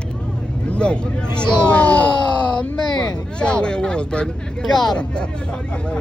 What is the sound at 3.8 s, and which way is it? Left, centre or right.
Speech, left.